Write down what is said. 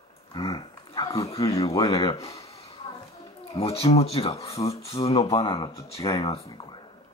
うん、195円だけど、もちもちが普通のバナナと違いますね、これ。